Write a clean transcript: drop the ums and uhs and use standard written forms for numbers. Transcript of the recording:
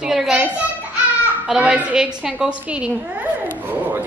Together, guys. Otherwise, the eggs can't go skating. Oh.